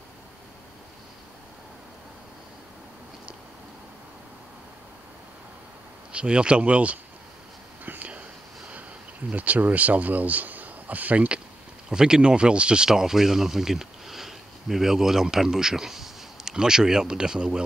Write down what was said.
So you're off down Wales. Doing a tour of South Wales, I think. I'm thinking North Wales to start off with, and I'm thinking maybe I'll go down Pembrokeshire. I'm not sure yet, but definitely Wales.